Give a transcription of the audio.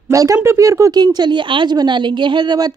Welcome to pure cooking. चलिए आज बना लेंगे हैदराबाद।